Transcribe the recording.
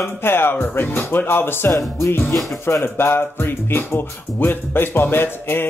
Powerade. When all of a sudden we get confronted by three people with baseball bats and